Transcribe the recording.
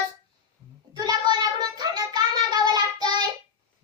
तुला कोणाकडून खाणं का मागावं लागतंय?